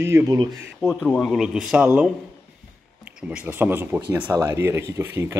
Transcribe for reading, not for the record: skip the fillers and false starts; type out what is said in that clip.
Outro ângulo do salão. Deixa eu mostrar só mais um pouquinho essa lareira aqui que eu fiquei encantado.